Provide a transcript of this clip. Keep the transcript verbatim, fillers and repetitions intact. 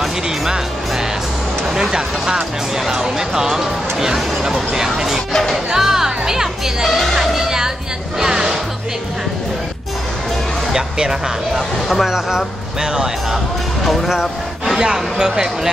ที่ดีมาก แต่เนื่องจากสภาพในโรงเรียนเราไม่พร้อมเปลี่ยนระบบเสียงให้ดี ก็ไม่อยากเปลี่ยนอะไรเลยค่ะดีแล้วดีแล้วทุกอย่าง perfect ค่ะ อยากเปลี่ยนอาหารครับ ทำไมล่ะครับ ไม่อร่อยครับ ขอบคุณครับ ทุกอย่าง perfect หมดเลย。